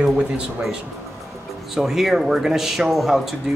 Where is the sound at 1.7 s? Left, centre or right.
Centre.